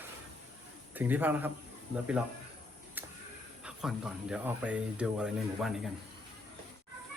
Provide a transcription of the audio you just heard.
ถึงที่พักนะครับแล้วไปล็อก พักผ่อนก่อน เดี๋ยวออกไปดูอะไรในหมู่บ้านนี้กัน